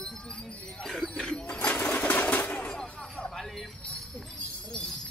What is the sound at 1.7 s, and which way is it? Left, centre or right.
Sewing machine, left.